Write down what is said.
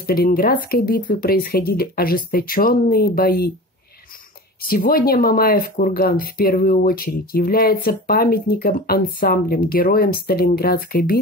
Сталинградской битвы происходили ожесточенные бои. Сегодня Мамаев курган в первую очередь является памятником ансамблем героям Сталинградской битвы.